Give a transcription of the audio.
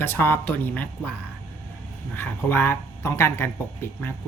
ก็ชอบตัวนี้มากกว่า นะคะ เพราะว่าต้องการการปกปิดมากกว่า